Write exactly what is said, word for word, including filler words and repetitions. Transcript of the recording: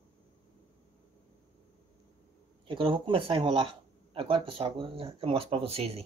E agora eu vou começar a enrolar. Agora, pessoal, agora eu mostro pra vocês aí.